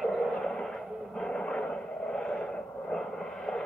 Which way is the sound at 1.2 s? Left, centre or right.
Centre.